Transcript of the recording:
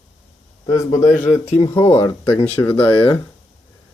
To jest bodajże Tim Howard, tak mi się wydaje.